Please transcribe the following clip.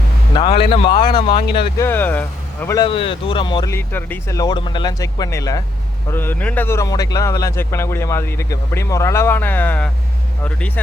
நாங்கள் என்ன வாகனம் வாங்கினதுக்கு எவ்வளவு தூரம் 1 லிட்டர் டீசல் ஓடுமெண்டெல்லாம் செக் பண்ணல. ஒரு நீண்ட தூரம் ஓடைக்கெல்லாம் அதெல்லாம் செக் பண்ணக்கூடிய மாதிரி இருக்குது. எப்படியும் ஒரு அளவான ஒரு டீசல்.